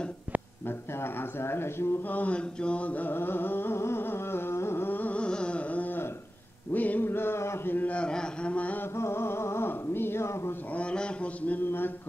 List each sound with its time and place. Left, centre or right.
0.7 s speech: left
2.1 s carnatic music: left
5.2 s carnatic music: centre
6.7 s chant: left
7.7 s a sound: left
8.9 s a sound: left
10.7 s mantra: centre